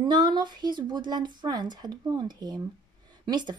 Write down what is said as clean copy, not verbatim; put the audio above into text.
None of his woodland friends had warned him. Mr.